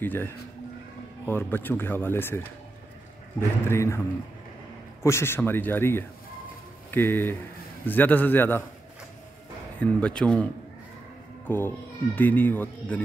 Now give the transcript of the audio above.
की जाए और बच्चों के हवाले से बेहतरीन हम कोशिश हमारी जारी है कि ज़्यादा से ज़्यादा इन बच्चों को दीनी व।